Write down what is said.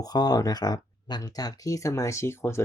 ข้อนะครับ หลังจากที่สมาชิกคนสุด